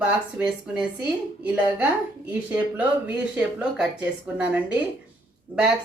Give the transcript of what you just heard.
Box వేసుకునేసి ఇలాగా ఈ షేప్లో వి షేప్లో కట్ చేసుకున్నానండి. బ్యాక్.